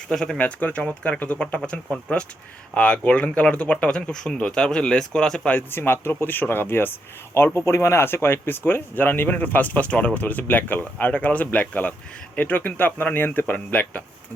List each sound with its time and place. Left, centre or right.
0.1 s speech: centre
0.3 s speech: centre
5.5 s speech: left